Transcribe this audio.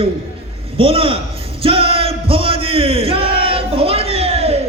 बोला जय भवानी. जय भवानी.